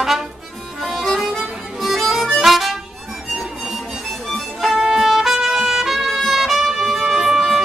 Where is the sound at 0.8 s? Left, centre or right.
Centre.